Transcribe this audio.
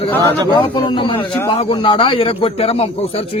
లోపల ఉన్న మనిషి బాగున్నాడా, ఇరగొట్టారా? మాకు ఒకసారి.